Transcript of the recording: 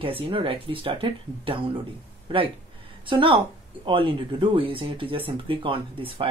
Has rightly started downloading, right? So now all you need to do is you need to just simply click on this.